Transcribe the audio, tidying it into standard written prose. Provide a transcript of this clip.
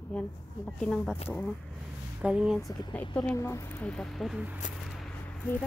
Yan, laki ng bato, oh. Galing yan sa gitna. Ito rin, oh. May bato rin. Hirap.